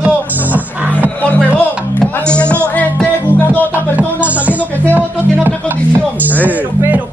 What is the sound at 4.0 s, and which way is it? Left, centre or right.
Music, centre.